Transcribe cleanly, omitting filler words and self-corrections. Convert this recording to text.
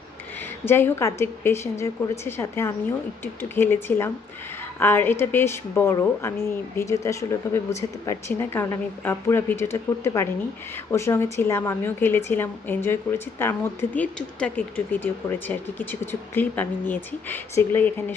যাই হোক, আদ্রিক বেশ এনজয় করেছে, সাথে আমিও একটু একটু খেলেছিলাম। আর এটা বেশ বড়, আমি ভিডিওতে আসলে ওইভাবে বোঝাতে পারছি না, কারণ আমি পুরো ভিডিওটা করতে পারিনি। ওর সঙ্গে ছিলাম, আমিও খেলেছিলাম, এনজয় করেছি। তার মধ্যে দিয়ে টুকটাক একটু ভিডিও করেছি আর কি, কিছু কিছু ক্লিপ আমি নিয়েছি, সেগুলোই এখানে।